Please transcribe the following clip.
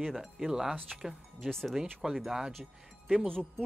Elástica, de excelente qualidade. Temos o